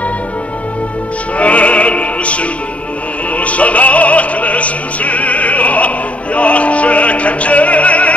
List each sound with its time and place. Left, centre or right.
1.4 s music: left